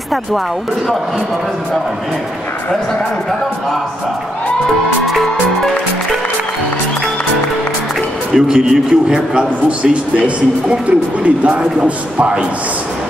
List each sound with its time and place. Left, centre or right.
5.0 s music: centre
8.3 s a man's voice: centre; by 12.4 s right